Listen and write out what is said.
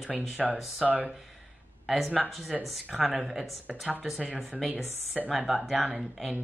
Between shows. So as much as it's a tough decision for me to sit my butt down and